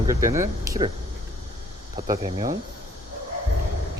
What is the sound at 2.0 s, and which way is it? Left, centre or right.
Speech, centre.